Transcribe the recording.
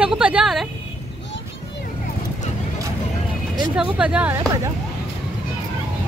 सबको पजा आ रहा है, इन सबको पजा आ रहा है, पजा।